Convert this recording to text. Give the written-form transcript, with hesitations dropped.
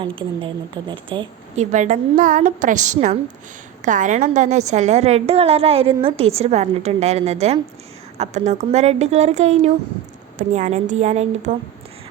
കാണിക്കുന്നുണ്ടായിരുന്നു കേട്ടോ നേരത്തെ. ഇവിടെ നിന്നാണ് പ്രശ്നം. കാരണം എന്താണെന്ന് വെച്ചാൽ റെഡ് കളറായിരുന്നു ടീച്ചർ പറഞ്ഞിട്ടുണ്ടായിരുന്നത്. അപ്പം നോക്കുമ്പോൾ റെഡ് കളർ കഴിഞ്ഞു. അപ്പം ഞാനെന്ത് ചെയ്യാനാ ഇനിയിപ്പോൾ?